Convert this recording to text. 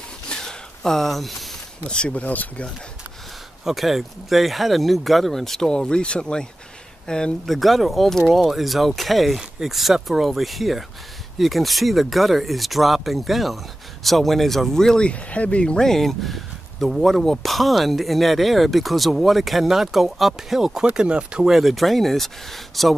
Let's see what else we got. Okay, they had a new gutter installed recently, and the gutter overall is okay, except for over here. You can see the gutter is dropping down. So when there's a really heavy rain, the water will pond in that area because the water cannot go uphill quick enough to where the drain is. So